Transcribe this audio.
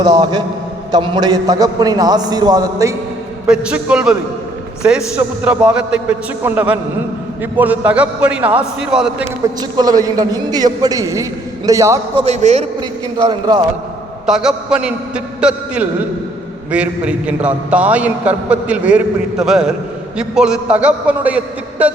தம்முடைய தகப்பனின் ஆசீர்வாதத்தை பெற்றுக்கொள்வது. சேஷ்டபுத்திர பாகத்தை பெற்றுக்கொண்டவன் இப்பொழுது தகப்பனின் ஆசீர்வாதத்தை இங்கு பெற்றுக்கொள்ள வருகின்றான். இங்கு எப்படி இந்த யாக்கோபை வேறு பிரிக்கின்றார் என்றால், தகப்பனின் திட்டத்தில் வேறு பிரிக்கின்றார். தாயின் கற்பத்தில் வேறு பிரித்தவர் இப்பொழுது தகப்பனுடைய திட்ட